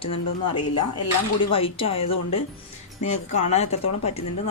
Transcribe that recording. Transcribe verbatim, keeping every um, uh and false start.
പറ്റുന്നുണ്ടോയെന്ന് അറിയില്ല. എല്ലാം കൂടി വൈറ്റ് ആയതുകൊണ്ട് നിങ്ങൾക്ക് കാണാൻ എത്രത്തോളം പറ്റുന്നുണ്ടെന്ന്.